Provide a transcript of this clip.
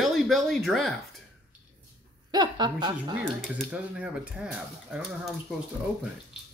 Jelly Belly Draft, which is weird because it doesn't have a tab. I don't know how I'm supposed to open it.